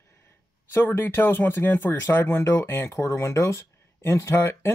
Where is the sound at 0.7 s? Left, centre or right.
Left.